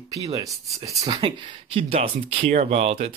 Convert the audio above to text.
Plists. It's like he doesn't care about it.